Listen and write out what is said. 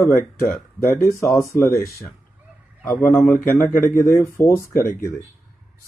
Vector, that is acceleration. அப்போ நம்மளுக்கு என்ன கிடைக்குது? ஃபோர்ஸ் கிடைக்குது.